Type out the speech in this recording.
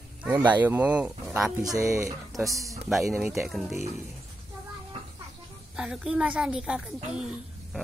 Ini Mbak Yumu rabi sik, terus Mbak ini midek genti. Baru kuwi Mas Andika genti.